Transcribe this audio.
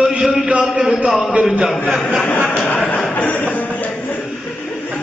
Շորի շորի կարգը հետո անգերը ջան։